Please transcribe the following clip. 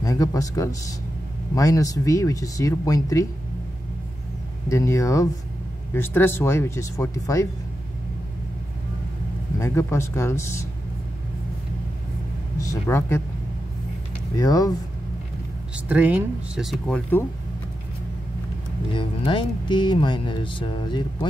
Megapascals minus V, which is 0.3. Then you have your stress Y, which is 45 megapascals. This is a bracket. We have strain is equal to, we have 90 minus 0.